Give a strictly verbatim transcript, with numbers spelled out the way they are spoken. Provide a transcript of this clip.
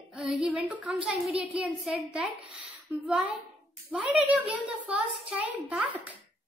Uh, he went to Kamsa immediately and said that, why, why did you give the first child back?